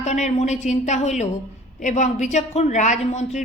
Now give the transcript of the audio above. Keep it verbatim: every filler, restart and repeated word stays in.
সনাতনের মনে চিন্তা হইল এবং বিচক্ষণ রাজমন্ত্রীর।